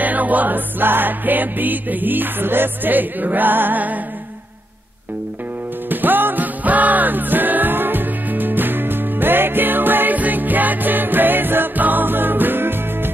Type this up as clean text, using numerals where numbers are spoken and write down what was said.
And a water slide, can't beat the heat, so let's take a ride. On the pontoon, making waves and catching rays up on the roof.